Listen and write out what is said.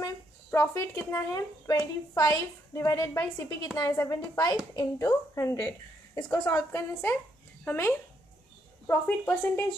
Profit कितना है 25 divided by CP कितना है 75 इंटू 100। इसको सॉल्व करने से हमें प्रॉफिट परसेंटेज।